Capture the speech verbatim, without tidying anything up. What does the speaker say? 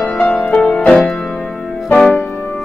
(no speech)